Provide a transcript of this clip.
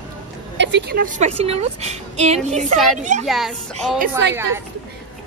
If he can have spicy noodles, and he said yes. Oh my it's like god.